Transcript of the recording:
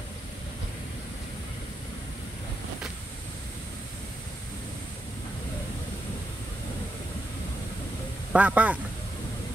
Pak, Pak.